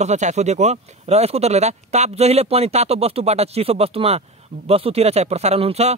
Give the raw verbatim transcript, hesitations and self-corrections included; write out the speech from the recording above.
प्रश्न चाहिँ सोधिएको हो। र यसको उत्तर लेख्दा ताप जहिले पनि तातो वस्तुबाट चिसो वस्तुमा वस्तुतिर चाहिँ प्रसारण हुन्छ।